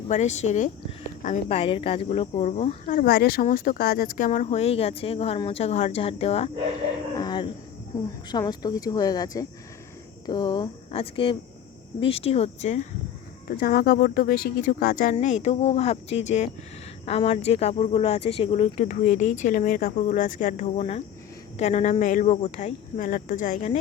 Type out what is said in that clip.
একবারে সেরে আমি বাইরের কাজগুলো করব। আর বাইরের সমস্ত কাজ আজকে আমার হয়েই গেছে, ঘর মোছা, ঘর ঝাড় দেওয়া আর সমস্ত কিছু হয়ে গেছে। তো আজকে বৃষ্টি হচ্ছে, তো জামা কাপড় তো বেশি কিছু কাচার নেই, তবুও ভাবছি যে আমার যে কাপড়গুলো আছে সেগুলো একটু ধুয়ে দিই। ছেলে মেয়ের কাপড়গুলো আজকে আর ধোবো না, কেননা মেলবো কোথায়, মেলার তো জায়গা নেই।